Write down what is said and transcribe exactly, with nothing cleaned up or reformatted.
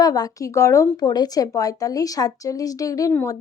বাবা, কি গরম পড়েছে, পঁয়তাল্লিশ সাতচল্লিশ ডিগ্রির মধ্যে।